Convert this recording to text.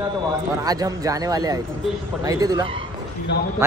और आज हम जाने वाले आहेत, माहिती आहे तुला?